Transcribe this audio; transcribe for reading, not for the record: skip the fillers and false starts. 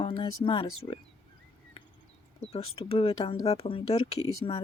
One zmarzły. Po prostu były tam dwa pomidorki i zmarzły.